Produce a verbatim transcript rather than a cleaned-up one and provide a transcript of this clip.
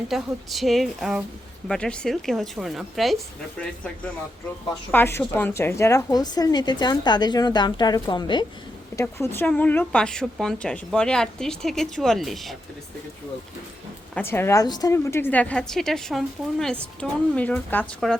এটা হচ্ছে butter silk, এ হচ্ছে ওড়না। প্রাইস? এটার প্রাইস থাকবে মাত্র পাঁচশো পাঁচশো পঞ্চাশ। যারা হোলসেল নিতে চান, তাদের জন্য দামটা আরও কমবে। এটা খুচরা মূল্য পাঁচশো পঞ্চাশ, বডি আটত্রিশ থেকে চুয়াল্লিশ। আটত্রিশ থেকে চুয়াল্লিশ। আচ্ছা, রাজস্থানি বুটিক্স দেখাচ্ছি। এটা সম্পূর্ণ স্টোন মিরর কাজ করা।